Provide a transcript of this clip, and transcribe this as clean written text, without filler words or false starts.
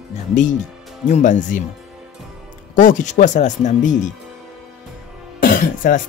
Na mbili, nyumba nzima. Kwa hiyo ukichukua 32.